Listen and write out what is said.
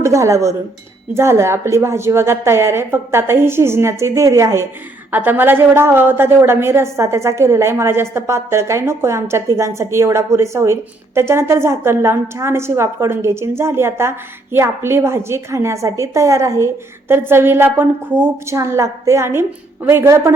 घाला वरून. झालं, आपली भाजी बघा तयार आहे. फक्त आता ही शिजण्याची देरी आहे. आता मला जेवढा हवा होता तेवढा मी रस्सा त्याचा केलेला आहे. मला जास्त पातळ काही नको आहे, आमच्या तिघांसाठी एवढा पुरेसा होईल. त्याच्यानंतर झाकण लावून छान अशी वाफ काढून घ्यायची आणि झाली आता ही आपली भाजी खाण्यासाठी तयार आहे. तर चवीला पण खूप छान लागते आणि वेगळं पण.